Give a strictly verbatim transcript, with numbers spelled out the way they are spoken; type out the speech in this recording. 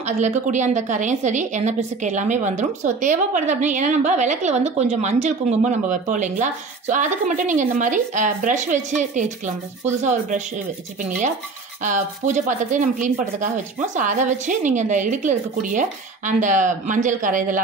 அதில் இருக்கக்கூடிய அந்த கரையும் சரி எண்ணெய் பிசுக்கு எல்லாமே வந்துடும். ஸோ தேவைப்படுது அப்படின்னா, ஏன்னா நம்ம விளக்குல வந்து கொஞ்சம் மஞ்சள் குங்குமம் நம்ம வைப்போம் இல்லைங்களா? ஸோ அதுக்கு மட்டும் நீங்கள் இந்த மாதிரி ப்ரஷ் வச்சு தேய்ச்சிக்கலாம். புதுசாக ஒரு ப்ரஷ் வச்சுருப்பீங்க இல்லையா, பூஜை பாத்திரத்தை நம்ம க்ளீன் பண்ணுறதுக்காக வச்சுருப்போம். ஸோ அதை வச்சு நீங்கள் அந்த இடுக்கில் இருக்கக்கூடிய அந்த மஞ்சள் கரை இதெல்லாம்.